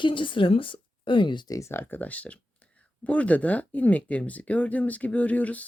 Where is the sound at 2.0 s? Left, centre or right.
Left.